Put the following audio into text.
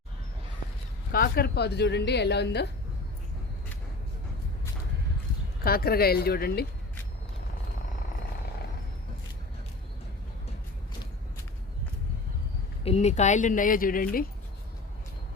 కాకరపాదు చూడండి ఎలా ఉందో. కాకరకాయలు చూడండి. ఎన్ని కాయలు ఉన్నాయో చూడండి.